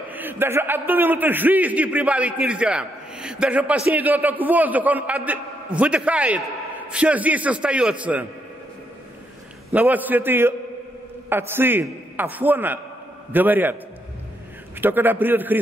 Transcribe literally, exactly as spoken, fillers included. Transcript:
Даже одну минуту жизни прибавить нельзя. Даже последний глоток воздуха он выдыхает, все здесь остается. Но вот святые отцы Афона говорят, что когда придет Христос,